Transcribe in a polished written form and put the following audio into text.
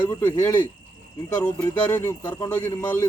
ದಯವಿಟ್ಟು ಹೇಳಿ, ಇಂಥವ್ರು ಒಬ್ರು ಇದ್ದಾರೆ, ನೀವು ಕರ್ಕೊಂಡೋಗಿ ನಿಮ್ಮಲ್ಲಿ.